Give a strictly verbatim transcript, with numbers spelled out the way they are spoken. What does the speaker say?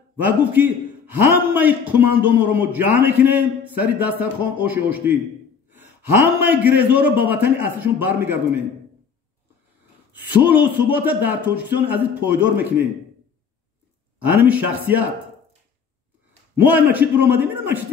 ва гуфт, ки ҳамаи қумандонҳоро мо ҷамъ мекунем сари дастархон, оши оштӣ, ҳамаи гирезҳоро ба ватани аслишон бармегардонем, сулҳу субота дар Тоҷикистони азиз пойдор мекунем. Анами шахсият. Мо ай мачид биромадем, ина мачид.